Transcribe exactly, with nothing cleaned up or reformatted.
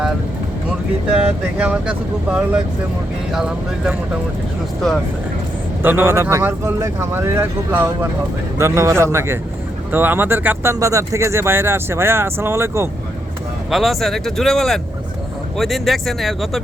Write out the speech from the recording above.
আর মুরগিটা দেখে আমার কাছে খুব ভালো লাগছে। মুরগি আলহামদুলিল্লাহ মোটামুটি সুস্থ আছে। এভাবে ধন্যবাদ আপনাকে। খামার করলে খামারিরা খুব লাভবান হবে। ইনশাআল্লাহ। ধন্যবাদ আপনাকে। তো আমাদের কাপ্তান বাজার থেকে যে বাইরে আসছে, ভাইয়া আসসালামু আলাইকুম, ভালো আছেন? একটু জুড়ে বলেন। ওই দিন দেখছেন এর গত।